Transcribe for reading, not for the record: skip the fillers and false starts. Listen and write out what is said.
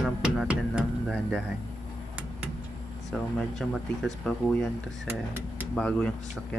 Lang po natin ng dahan-dahan. So medyo matigas pa po yan kasi bago yung sasakyan.